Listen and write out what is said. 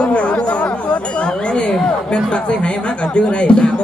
โอ้ย แม่นปักใส่ไหมากะจื่อได้ หน้าบ